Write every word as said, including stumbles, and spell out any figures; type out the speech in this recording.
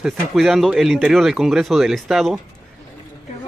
Se están cuidando el interior del Congreso del Estado.